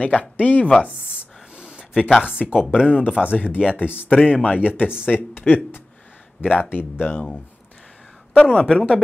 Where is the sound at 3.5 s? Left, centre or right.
Left.